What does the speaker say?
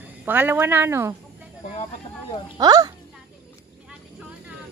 Pangalawa na ano? Pangapat na po yan. Oh?